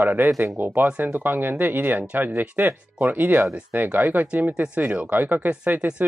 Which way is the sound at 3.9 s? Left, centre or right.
Right.